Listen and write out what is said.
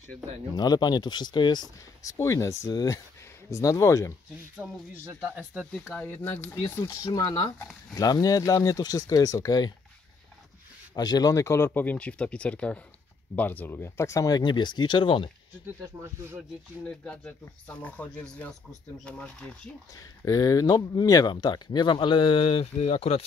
Siedzeniu. No ale panie, tu wszystko jest spójne z nadwoziem. Czyli co mówisz, że ta estetyka jednak jest utrzymana? Dla mnie tu wszystko jest ok. A zielony kolor, powiem Ci, w tapicerkach bardzo lubię. Tak samo jak niebieski i czerwony. Czy ty też masz dużo dziecinnych gadżetów w samochodzie w związku z tym, że masz dzieci? No miewam, tak. Miewam, ale akurat w